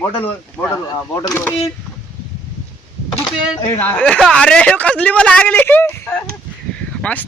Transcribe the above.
Bottle bottle bottle. अरे, कसली पण लागली. मस्त.